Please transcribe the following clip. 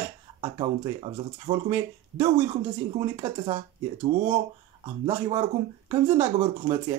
ኣካውንተይ ኣብዚ ክፅሕፈልኩም እየ። ደው ኢልኩም ተሲእንኩምኒ ቀጥታ የእትውዎ። ኣምላኽ ይባርኩም። ከምዚ እናገበርኩ ክመፅእ እየ።